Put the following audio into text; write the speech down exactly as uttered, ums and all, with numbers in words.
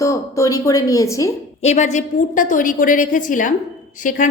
তো তৈরি করে নিয়েছি। এবার যে পুরটা তৈরি করে রেখেছিলাম সেখান।